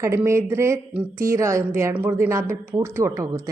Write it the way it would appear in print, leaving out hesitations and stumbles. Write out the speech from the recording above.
ಕಡಿಮೆ ಇದ್ದರೆ ತೀರಾ ಒಂದು 2-3 ದಿನ ಆದಮೇಲೆ ಪೂರ್ತಿ ಹೊರ್ಟೋಗುತ್ತೆ.